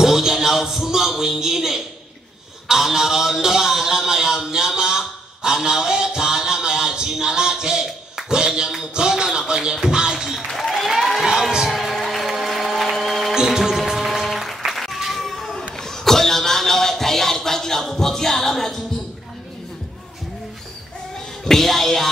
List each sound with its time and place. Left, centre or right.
0.0 s a sound: centre
2.7 s a man's voice: centre
9.4 s a sound: centre
10.5 s applause: centre
11.2 s music: centre
12.3 s a sound: centre
13.3 s music: centre
15.1 s cat: centre
15.7 s music: centre
21.5 s music: centre